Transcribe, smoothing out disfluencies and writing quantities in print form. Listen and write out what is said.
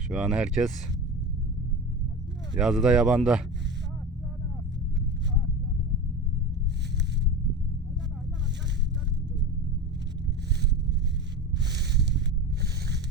Şu an herkes yazıda yabanda.